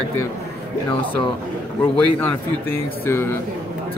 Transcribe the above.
You know, so we're waiting on a few things to